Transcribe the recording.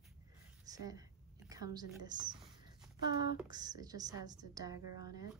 So it comes in this box. It just has the dagger on it.